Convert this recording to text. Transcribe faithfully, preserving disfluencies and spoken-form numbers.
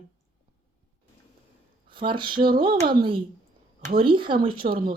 Фарширований горіхами чорнослив.